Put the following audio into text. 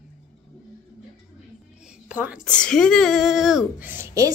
Part 2 is.